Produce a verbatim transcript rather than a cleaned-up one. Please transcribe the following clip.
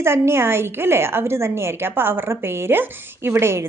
തന്നെ ആയിരിക്കും അല്ലേ? അവർ തന്നെയായിരിക്കും. അപ്പോൾ അവരുടെ പേര് ഇവിടെ എഴുതും.